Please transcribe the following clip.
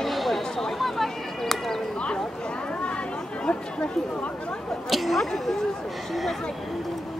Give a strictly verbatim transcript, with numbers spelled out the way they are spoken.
Anywhere, so I can't her in the She was like, boom, boom, boom.